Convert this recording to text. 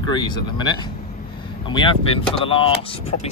Degrees at the minute, and we have been for the last probably